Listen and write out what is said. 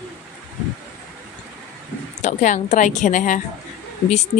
Taoh khe ang try khe nai ha. Bisni.